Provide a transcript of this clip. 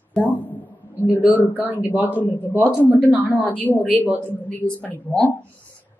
இங்கே டோர் இருக்கா, இங்கே பாத்ரூம் இருக்குது. பாத்ரூம் மட்டும் நானும் ஆதியும் ஒரே பாத்ரூம் வந்து யூஸ் பண்ணிக்குவோம்.